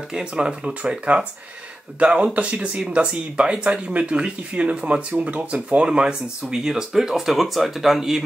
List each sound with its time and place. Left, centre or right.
0.1 s speech: centre